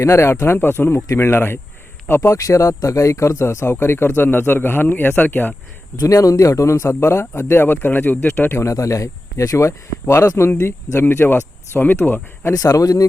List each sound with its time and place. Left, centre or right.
0.0 s speech: left
6.0 s speech: left
8.6 s speech: left
11.3 s speech: left
12.5 s speech: left